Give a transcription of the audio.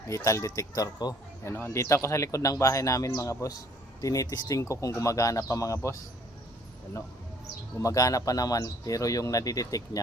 Metal detector ko. Yan o, andito ako sa likod ng bahay namin, mga boss. Tinitesting ko kung gumagana pa, mga boss. Ano, gumagana pa naman, pero yung nadidetect niya.